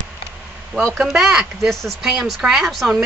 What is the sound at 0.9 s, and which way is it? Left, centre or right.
Speech, centre.